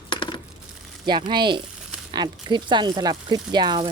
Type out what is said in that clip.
อยากให้ อัดคลิปสั้นสลับคลิปยาว